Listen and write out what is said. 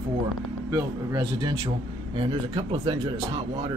For built residential, and there's a couple of things that is hot water.